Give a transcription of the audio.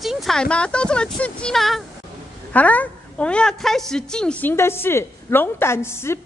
精彩吗？都这么刺激吗？好了，我们要开始进行的是龙胆石。